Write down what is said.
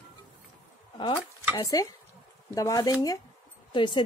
और ऐसे दबा देंगे तो इसे।